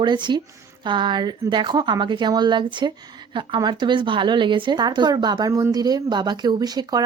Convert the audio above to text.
করেছি। আর দেখো আমাকে কেমন লাগছে, আমার তো বেশ ভালো লেগেছে। তারপর বাবার মন্দিরে বাবাকে অভিষেক করা।